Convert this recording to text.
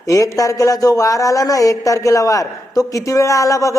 1 तारखेला जो वार आला ना, 1 तारखेला वार, तो किती वेळा आला बघा.